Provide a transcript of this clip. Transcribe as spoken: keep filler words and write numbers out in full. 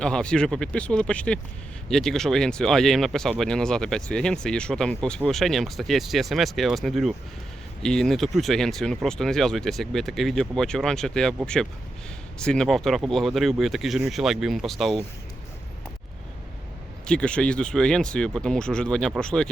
Ага, всі вже попідписували почти. Я тільки що в агенцію. А, я їм написав два дні назад опять своїй агенції, і що там по повишенням, кстати, є всі смс, я вас не дурю. І не топлю цю агенцію, ну просто не зв'язуйтесь. Якби я таке відео побачив раніше, то я б взагалі б сильно б автора поблагодарив би і такий жирнючий лайк би йому поставив. Тільки що їздив в свою агенцію, тому що вже два дні пройшло, як.